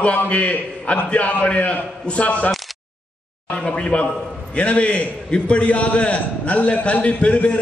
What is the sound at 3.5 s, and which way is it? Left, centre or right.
A man's voice, left.